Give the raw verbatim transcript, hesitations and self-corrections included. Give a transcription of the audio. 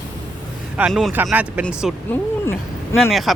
อ่านู่นครับน่าจะเป็นสุดนู่นนั่นไงครับ